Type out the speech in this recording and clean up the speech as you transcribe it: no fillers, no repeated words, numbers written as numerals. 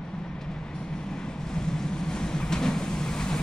(no speech)